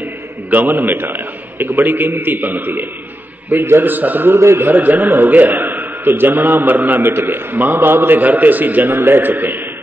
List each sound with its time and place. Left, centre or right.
0.5 s a man's voice: right
4.4 s a man's voice: right
4.6 s a man's voice: right